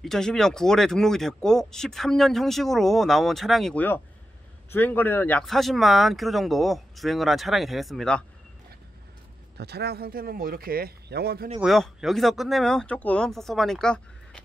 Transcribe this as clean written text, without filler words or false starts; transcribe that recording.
2012년 9월에 등록이 됐고 13년 형식으로 나온 차량이고요. 주행거리는 약 40만 킬로 정도 주행을 한 차량이 되겠습니다. 자, 차량 상태는 뭐 이렇게 양호한 편이고요. 여기서 끝내면 조금 섭섭하니까.